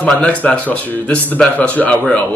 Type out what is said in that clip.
My next basketball shoe. This is the basketball shoe I wear a